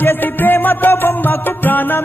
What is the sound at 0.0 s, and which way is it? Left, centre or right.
Music, left.